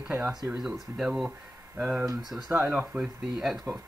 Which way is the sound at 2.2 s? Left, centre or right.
Centre.